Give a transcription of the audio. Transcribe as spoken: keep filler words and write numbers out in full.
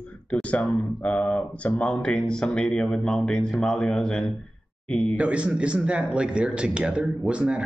to some uh, some mountains, some area with mountains, Himalayas, and he No, isn't isn't that like they're together? Wasn't that